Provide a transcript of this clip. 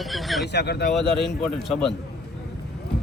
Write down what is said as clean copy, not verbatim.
પૈસા કરતા વધારે ઇમ્પોર્ટન્ટ સંબંધ.